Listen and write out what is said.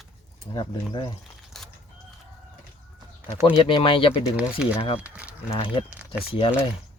นะครับดึงเลย ถ้าคนเฮ็ดใหม่ๆอย่าไปดึงจังซี่นะครับหน้าเฮ็ดจะเสียเลย